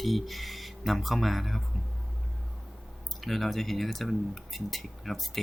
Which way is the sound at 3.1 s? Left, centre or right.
Centre.